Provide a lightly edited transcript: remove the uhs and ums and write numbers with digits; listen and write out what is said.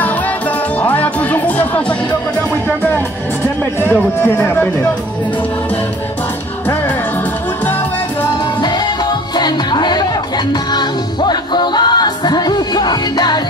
Haya, tuzunguke sasa kidogo, damu itembee. Tembee kidogo tukienda mbele. Zunguka.